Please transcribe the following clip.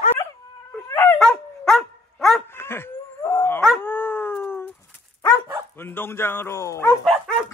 운동장으로.